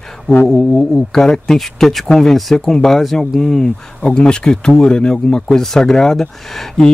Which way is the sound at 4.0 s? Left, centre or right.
Left.